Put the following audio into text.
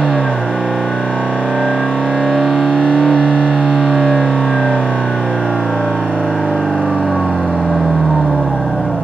(no speech)